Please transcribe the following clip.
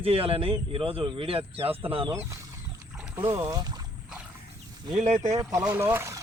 చేయాలని ఈరోజు వీడియో చేస్తున్నాను. ఇప్పుడు నీళ్ళైతే పొలంలో